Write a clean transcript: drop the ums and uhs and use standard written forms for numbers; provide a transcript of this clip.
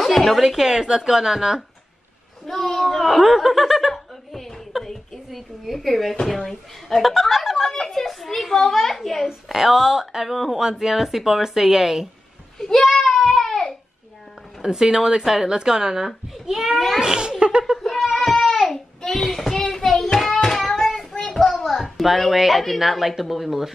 Nobody cares. Let's go, Nana. No. Okay, like, it's like weird, my feelings. Okay. I wanted to sleep over. Yes. Everyone who wants Ziana to sleep over, say yay. Yay! Yeah. And see, no one's excited. Let's go, Nana. Yay! Yay! They should say yay! I want to sleep over. By the way, I did not like the movie Maleficent.